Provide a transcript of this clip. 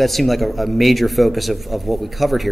That seemed like a major focus of what we covered here.